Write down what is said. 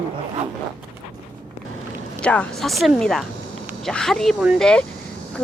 자, 샀습니다. 자, 하리보인데.